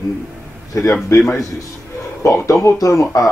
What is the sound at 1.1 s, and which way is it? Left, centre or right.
Speech, left.